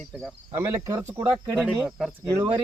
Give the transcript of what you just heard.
ಆಮೇಲೆ ಖರ್ಚು ಕೂಡ ಕಡಿಮೆ. ಖರ್ಚು. ಇಳುವರಿ.